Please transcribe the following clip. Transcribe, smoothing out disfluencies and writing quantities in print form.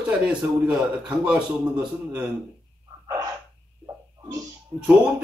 자리에서 우리가 간과할 수 없는 것은 좋은.